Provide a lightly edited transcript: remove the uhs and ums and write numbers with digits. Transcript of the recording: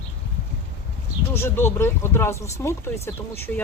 Дуже добре одразу всмоктується, тому що я